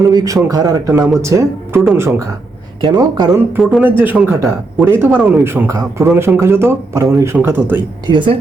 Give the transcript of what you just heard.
পারমাণবিক সংখ্যার আরেকটা নাম হচ্ছে প্রোটন সংখ্যা। কেন? কারণ প্রোটনের যে সংখ্যাটা ওটাই তো পারমাণবিক সংখ্যা। প্রোটনের সংখ্যা যত, পারমাণবিক সংখ্যা ততই, ঠিক আছে?